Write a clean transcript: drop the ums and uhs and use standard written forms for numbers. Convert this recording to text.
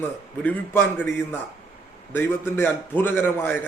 വിടുവിപ്പാൻ കഴിയുന്ന ദൈവത്തിന്റെ അത്ഭുതകരമായ.